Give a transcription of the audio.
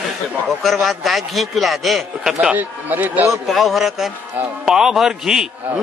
ओकर बाद गाय घी पिला दे। कतका? वो पाव भर कन। पाव भर घी।